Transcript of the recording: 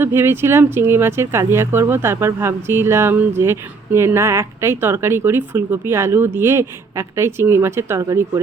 তো ভেবেছিলাম চিংড়ি মাছের কালিয়া করব, তারপর ভাবছিলাম যে না একটাই তরকারি করি, ফুলকপি আলু দিয়ে একটাই চিংড়ি মাছের তরকারি করে।